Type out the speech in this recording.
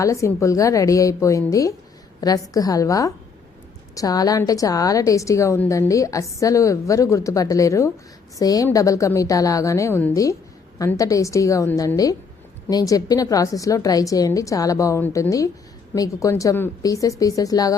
చాలా సింపుల్గా రెడీ అయిపోయింది రస్క్ హల్వా. చాలా అంటే చాలా టేస్టీగా ఉందండి. అస్సలు ఎవ్వరూ గుర్తుపట్టలేరు. సేమ్ డబల్ కా మీఠా లాగానే ఉంది, అంత టేస్టీగా ఉందండి. నేను చెప్పిన ప్రాసెస్లో ట్రై చేయండి, చాలా బాగుంటుంది. మీకు కొంచెం పీసెస్ పీసెస్ లాగా.